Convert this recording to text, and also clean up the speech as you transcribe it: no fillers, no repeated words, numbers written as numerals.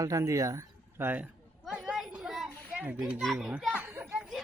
টান দিয়া প্রায় একদিকে দিব, হ্যাঁ।